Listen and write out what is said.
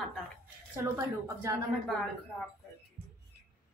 आता। चलो पढ़ो अब, ज्यादा मत बोलो। बाल खराब कर दिए।